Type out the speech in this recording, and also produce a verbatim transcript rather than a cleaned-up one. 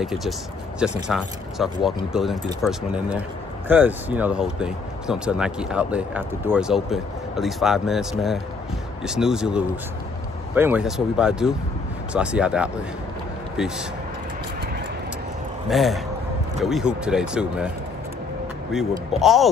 Make it just, just in time so I can walk in the building and be the first one in there. Cause you know the whole thing. You come to a Nike outlet after doors open, at least five minutes, man. You snooze, you lose. But anyway, that's what we about to do. So I see you at the outlet. Peace. Man, yo, we hooped today too, man. We were balling.